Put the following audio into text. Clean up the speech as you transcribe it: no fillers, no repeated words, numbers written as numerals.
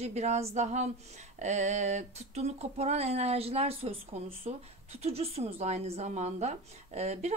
Biraz daha tuttuğunu koparan enerjiler söz konusu. Tutucusunuz aynı zamanda. Biraz